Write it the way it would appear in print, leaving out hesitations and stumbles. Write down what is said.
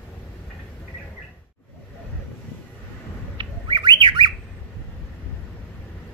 (no speech)